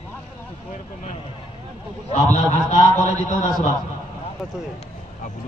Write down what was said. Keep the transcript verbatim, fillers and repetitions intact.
ᱵᱟᱵᱩᱞᱟᱞ ᱦᱟᱸᱥᱫᱟ ᱵᱚᱞᱮ ᱡᱤᱛᱟᱹᱣ ᱫᱟ ᱥᱮ ᱵᱟᱝ?